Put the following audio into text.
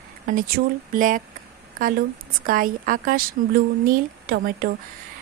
মানে চুল, ব্ল্যাক কালো, স্কাই আকাশ, ব্লু নীল, টমেটো।